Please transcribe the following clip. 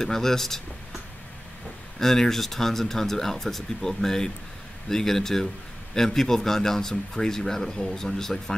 My list. And then here's just tons and tons of outfits that people have made that you can get into. And people have gone down some crazy rabbit holes on just like finding.